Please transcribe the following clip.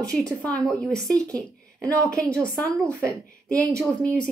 You to find what you are seeking. And Archangel Sandalphon, the angel of music